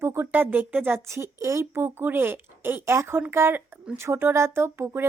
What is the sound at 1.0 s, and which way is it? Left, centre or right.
Speech, right.